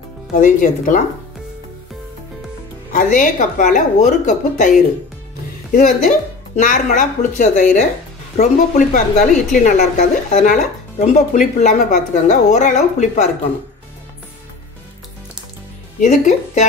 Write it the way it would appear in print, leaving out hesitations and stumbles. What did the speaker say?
அதையும் சேர்த்துக்கலாம். அதே கப்பால் ஒரு கப்பு தயிர். இது வந்து நார்மலாக புளிச்ச தயிர். ரொம்ப புளிப்பாக இருந்தாலும் இட்லி நல்லா இருக்காது. அதனால் ரொம்ப புளிப்பு இல்லாமல் பார்த்துக்கோங்க. ஓரளவு புளிப்பாக இருக்கணும். இதுக்கு